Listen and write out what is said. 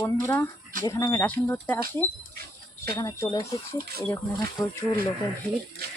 বন্ধুরা, যেখানে আমি রেশন ধরতে আসি সেখানে চলে এসেছি। এই দেখুন, এখানে প্রচুর লোকের ভিড়।